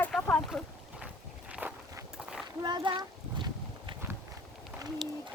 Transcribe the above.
Parkur. Burada.